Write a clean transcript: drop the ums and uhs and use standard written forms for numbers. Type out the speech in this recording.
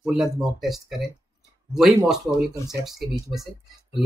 Full length mock test करें, वही most probable concepts के बीच में से।